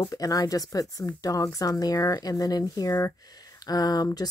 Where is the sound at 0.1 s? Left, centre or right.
Left.